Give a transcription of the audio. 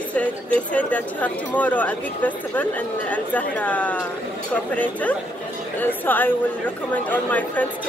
They said that you have tomorrow a big festival in Al Zahra Cooperative. So I will recommend all my friends to